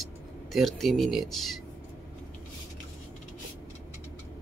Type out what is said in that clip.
30 minutes.